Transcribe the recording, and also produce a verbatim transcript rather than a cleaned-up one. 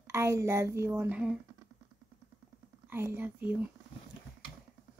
I love you on her. I love you.